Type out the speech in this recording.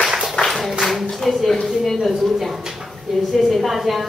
谢谢今天的主讲，也谢谢大家。